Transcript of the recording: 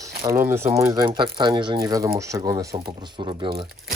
Ale one są moim zdaniem tak tanie, że nie wiadomo, z czego one są po prostu robione.